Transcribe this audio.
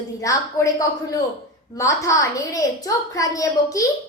যদি রাগ করে কখনো মাথা নেড়ে চোখ রাঙিয়ে বকি।